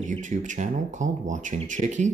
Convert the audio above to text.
YouTube channel called Watching Chickie.